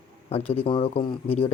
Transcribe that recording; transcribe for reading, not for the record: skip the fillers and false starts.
আর যদি কোনো রকম ভিডিওটা।